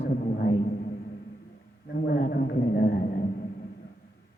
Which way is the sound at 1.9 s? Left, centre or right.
Left.